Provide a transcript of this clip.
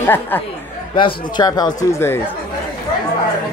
That's the Trap House Tuesdays.